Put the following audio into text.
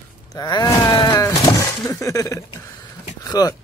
تعال. خذ.